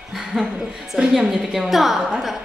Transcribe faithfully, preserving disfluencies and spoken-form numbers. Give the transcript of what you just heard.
Це. Приємні такі моменти, так? Так, так.